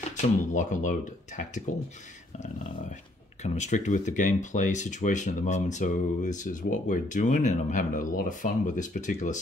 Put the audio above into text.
Some Loch-N-Load Tactical, and kind of restricted with the gameplay situation at the moment, so this is what we're doing, and I'm having a lot of fun with this particular